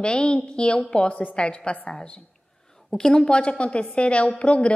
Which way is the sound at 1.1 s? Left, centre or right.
Left.